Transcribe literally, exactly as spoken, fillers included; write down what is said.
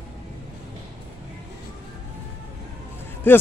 This